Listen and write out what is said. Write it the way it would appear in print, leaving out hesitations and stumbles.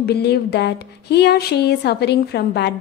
Believe that he or she is suffering from bad.